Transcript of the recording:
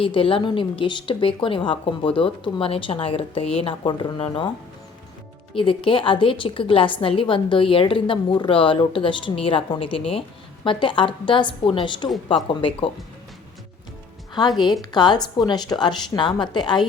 ಇದೆಲ್ಲನೂ ನಿಮ್ಗೆ ಎಷ್ಟು ಬೇಕೋ ನೀವು ಹಾಕ್ಕೊಬೋದು, ತುಂಬಾ ಚೆನ್ನಾಗಿರುತ್ತೆ ಏನು ಹಾಕ್ಕೊಂಡ್ರು. ಇದಕ್ಕೆ ಅದೇ ಚಿಕ್ಕ ಗ್ಲಾಸ್ನಲ್ಲಿ ಒಂದು 2ರಿಂದ 3 ಲೋಟದಷ್ಟು ನೀರು ಹಾಕ್ಕೊಂಡಿದ್ದೀನಿ. ಮತ್ತು ಅರ್ಧ ಸ್ಪೂನಷ್ಟು ಉಪ್ಪು ಹಾಕ್ಕೊಬೇಕು. ಹಾಗೆ ಕಾಲು ಸ್ಪೂನಷ್ಟು ಅರಿಶಿನ ಮತ್ತು.